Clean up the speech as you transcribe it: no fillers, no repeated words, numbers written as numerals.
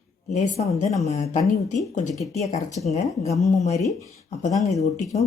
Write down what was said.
லேசாக வந்து நம்ம தண்ணி ஊற்றி கொஞ்சம் கெட்டியாக கரைச்சிக்குங்க, கம்மு மாதிரி. அப்போ தாங்க இது ஒட்டிக்கும்.